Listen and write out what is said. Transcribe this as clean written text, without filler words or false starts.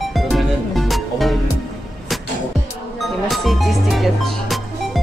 Imaš si ti stikerči.